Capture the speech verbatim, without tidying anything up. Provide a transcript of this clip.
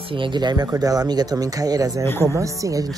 Sim, a Guilherme acordou ela, amiga, tamo em Caieiras, né? Eu, como assim? A gente